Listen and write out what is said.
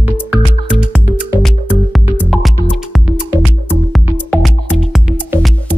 (no speech)